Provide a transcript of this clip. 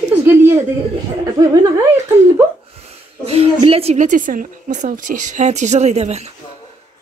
كيفاش قال لي بغينا غير يقلبوا. بلاتي بلاتي سنة ما صاوبتيش، هاتي جري دابا هنا.